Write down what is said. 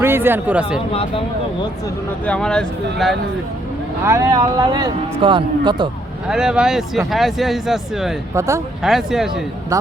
Friesian কুরাসের। মাথা মতো হচ্ছে শোনাতে আমার আজকে লাইনে। আরে আল্লাহ রে। কন কত? আরে ভাই, 86.5 চাচ্ছি ভাই। কত? 86.5। দাম।